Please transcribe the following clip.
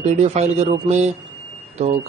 PDF file के रूप में। तो।